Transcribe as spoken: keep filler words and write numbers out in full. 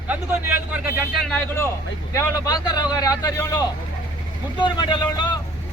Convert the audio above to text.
కందుకూరు నియోజకవర్గ జనసేన నాయకులు దేవల భాస్కర్ రావు గారి ఆధ్వర్యంలో గుంటూరు మండలంలో.